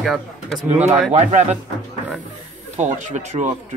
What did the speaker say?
Got some Lunalight White Rabbit. Right. Forge the True of.